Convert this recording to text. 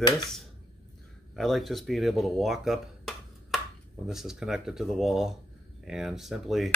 This, I like just being able to walk up when this is connected to the wall and simply